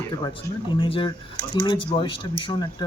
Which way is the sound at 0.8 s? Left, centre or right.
Centre.